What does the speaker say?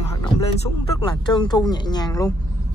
Hoạt động lên xuống rất là trơn tru nhẹ nhàng luôn.